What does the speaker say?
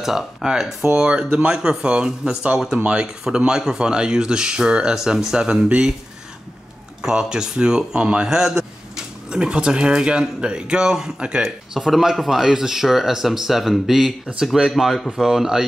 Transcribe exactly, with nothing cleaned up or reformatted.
All right, for the microphone, let's start with the mic. For the microphone, I use the Shure S M seven B. Cock just flew on my head. Let me put her here again. There you go. Okay, so for the microphone, I use the Shure S M seven B. It's a great microphone. I